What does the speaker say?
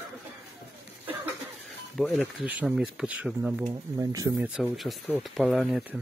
Bo elektryczna mi jest potrzebna, bo męczy mnie cały czas to odpalanie tym.